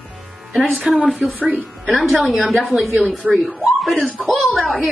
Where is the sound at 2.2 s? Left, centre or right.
Centre.